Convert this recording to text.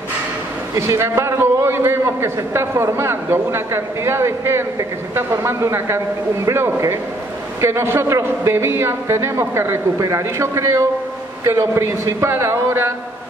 Y sin embargo hoy vemos que se está formando una cantidad de gente, que se está formando un bloque que nosotros tenemos que recuperar. Y yo creo que lo principal ahora